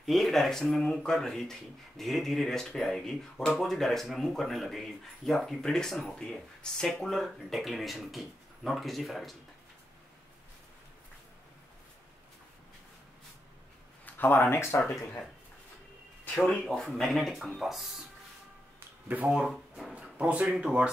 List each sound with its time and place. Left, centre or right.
0.0 s speech: centre
14.0 s speech: left
16.6 s speech: centre
19.2 s speech: centre
19.5 s drawer open or close: centre
20.2 s speech: right